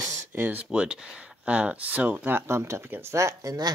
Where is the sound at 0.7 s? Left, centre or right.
Centre; by 3.5 s right.